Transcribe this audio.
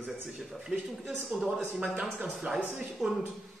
Gesetzliche Verpflichtung ist. Und dort ist jemand ganz, ganz fleißig und